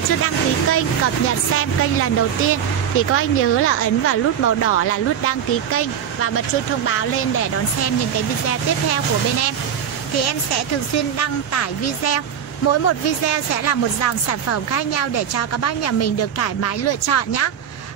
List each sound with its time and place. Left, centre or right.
0.2 s speech: left
11.0 s speech: left